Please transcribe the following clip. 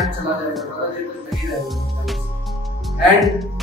चला जाएगा, ज़्यादा देर तक नहीं रहेगा। एंड।